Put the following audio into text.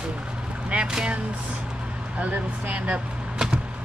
Napkins, a little stand-up.